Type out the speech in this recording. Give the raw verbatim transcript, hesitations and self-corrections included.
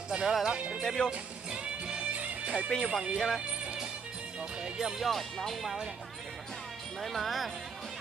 แต่เหลืออะไรละยังเต็มอยู่ ไข่ปิ้งอยู่ฝั่งนี้ใช่ไหม โอเคเยี่ยมยอดน้องมาไหมเนี่ย ไม่มา